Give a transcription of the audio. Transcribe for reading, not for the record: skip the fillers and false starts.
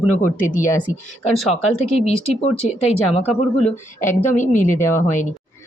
করতে দিয়ে আসি, কারণ সকাল থেকেই বৃষ্টি পড়ছে, তাই জামা কাপড়গুলো একদমই মেলে দেওয়া হয়নি।